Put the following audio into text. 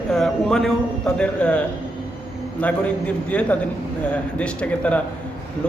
ওমানেও তাদের নাগরিকদের দিয়ে তাদের দেশটাকে তারা।